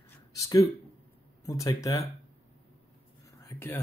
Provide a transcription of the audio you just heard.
Scoot. We'll take that. Heck yeah.